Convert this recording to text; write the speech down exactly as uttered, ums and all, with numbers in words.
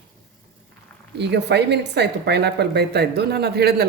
ಈಗ five minutes ಆಯಿತು pineapple ಬೇಯ್ತಾ ಇದ್ದು. ನಾನು ಅದು ಹೇಳಿದ್ನಲ್ಲ.